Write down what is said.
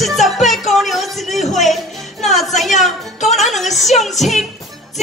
是18姑娘一蕊花，哪知影讲咱两个相亲。